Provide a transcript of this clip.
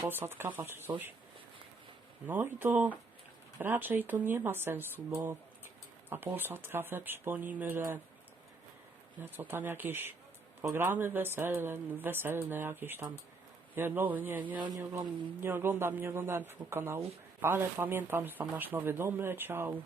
Polsat Cafe czy coś. No i to raczej to nie ma sensu, bo na Polsat Cafe przypomnijmy, że co tam jakieś programy weselne jakieś tam. Ja no, nie oglądałem tego kanału, ale pamiętam, że tam Nasz Nowy Dom leciał.